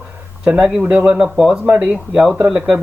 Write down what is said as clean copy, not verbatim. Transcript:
ಚೆನ್ನಾಗಿ ವಿಡಿಯೋಗಳನ್ನು ಪಾಸ್ ಮಾಡಿ ಯಾವ ಥರ ಲೆಕ್ಕ.